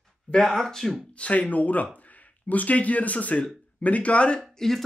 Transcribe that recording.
Vær aktiv, tag noter. Måske giver det sig selv, men det gør det.